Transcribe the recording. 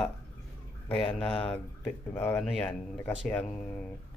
Kaya ano yan, kasi ang